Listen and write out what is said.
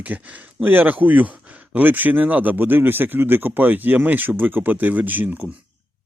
Ну, я рахую, глибше не треба, бо дивлюся, як люди копають ями, щоб викопати вірджинку.